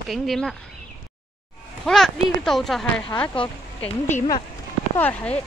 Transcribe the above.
景點啦。好啦，呢度就係下一個景點啦，都係喺。